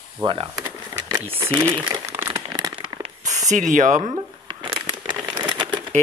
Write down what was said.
Voilà. Ici, psyllium.